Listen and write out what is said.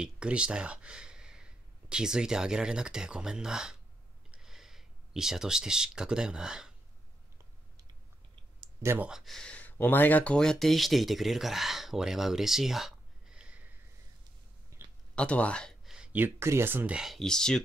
びっくりしたよ。気づいてあげられなくてごめんな。医者として失格だよな。でも、お前がこうやって生きていてくれるから、俺は嬉しいよ。あとは、ゆっくり休んで一週